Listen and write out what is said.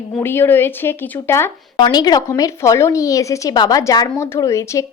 গুঁড়িও রয়েছে কিছুটা। অনেক রকমের ফলও নিয়ে এসেছে বাবা, যার মধ্যে রয়েছে।